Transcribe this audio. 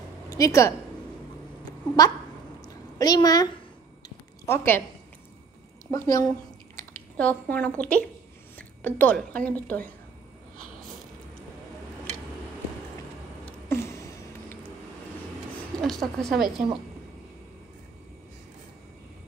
3, 4, 5. Oke. Bak yang jawab warna putih. Betul, kalian betul. Astaga, sampai cemok.